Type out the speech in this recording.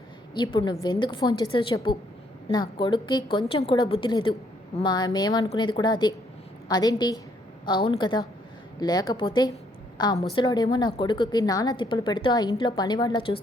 ఇప్పుడు నువ్వెందుకు ఫోన్ చేసావో చెప్పు. నా కొడుక్కి కొంచెం కూడా బుద్ధి లేదు. మేమనుకునేది కూడా అదే. అదేంటి? అవును కదా, లేకపోతే ఆ ముసలోడేమో నా కొడుకుకి నానా తిప్పలు పెడుతూ ఆ ఇంట్లో పనివాడిలా చూస్తూ.